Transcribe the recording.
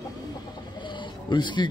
और इसकी।